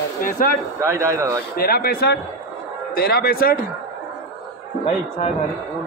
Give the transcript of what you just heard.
65। जाए, जाए दादा। तेरा 65, तेरा 65। भाई, इच्छा है थारी।